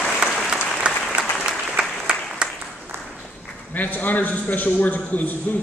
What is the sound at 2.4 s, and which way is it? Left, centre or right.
Applause, right.